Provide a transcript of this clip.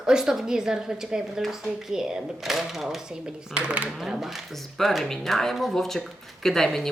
Ось стоп, ні, зараз почекай, подивлюся, які. Ага, ось цей мені скинути треба. Переміняємо. Вовчик, кидай мені.